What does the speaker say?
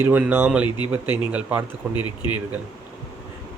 திருவண்ணாமலை தீபத்தை நீங்கள் பார்த்து கொண்டிருக்கிறீர்கள்.